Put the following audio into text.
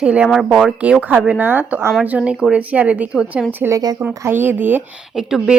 ছেলে আমার বর কেউ খাবে না, তো আমার জন্যই করেছি। আর এদিকে হচ্ছে আমি ছেলেকে এখন খাইয়ে দিয়ে একটু।